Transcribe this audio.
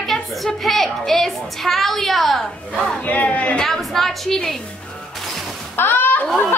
Gets to pick is Talia. Yay. And that was not cheating. Oh!